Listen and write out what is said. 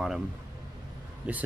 Bottom. This